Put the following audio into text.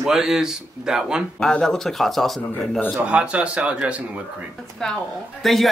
What is that one? That looks like hot sauce and so hot sauce, salad dressing, and whipped cream. That's foul. Thank you guys.